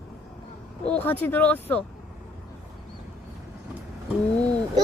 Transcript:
오, 같이 들어갔어. 오.